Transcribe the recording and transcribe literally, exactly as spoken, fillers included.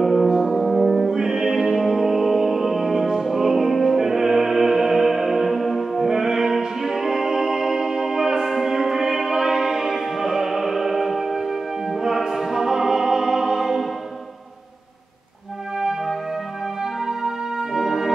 We who don't care. And you ask me, will I leave her? But how?